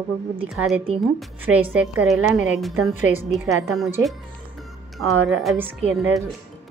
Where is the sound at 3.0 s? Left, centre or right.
Left.